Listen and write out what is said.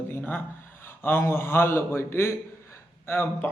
பார்த்தீங்கன்னா அவங்க ஹாலில் போயிட்டு.